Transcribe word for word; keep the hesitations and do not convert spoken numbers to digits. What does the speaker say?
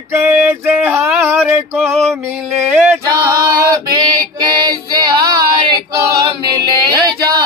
के ज़िहार को मिले, जहाँ भी के ज़िहार को मिले।